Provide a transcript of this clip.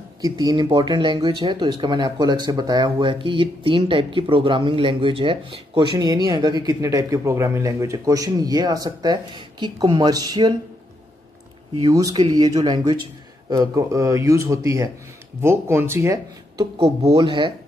कि तीन important language है, तो इसका मैंने आपको अलग से बताया हुआ है कि ये तीन टाइप की प्रोग्रामिंग लैंग्वेज है। क्वेश्चन ये नहीं आएगा कि कितने टाइप की प्रोग्रामिंग लैंग्वेज है, क्वेश्चन ये आ सकता है कि कमर्शियल यूज के लिए जो लैंग्वेज यूज होती है वो कौन सी है, तो कोबोल है।